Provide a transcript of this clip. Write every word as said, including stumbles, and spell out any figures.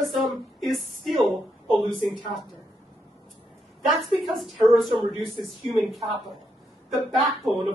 Terrorism is still a losing tactic. That's because terrorism reduces human capital, the backbone of